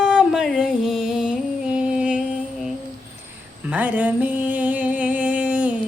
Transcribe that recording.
മഴയേ, മരമേ.